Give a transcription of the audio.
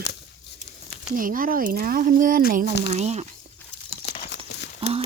แหนงอร่อยนะเพื่อนๆแหนงหน่อไม้อ่ะ อ๋อ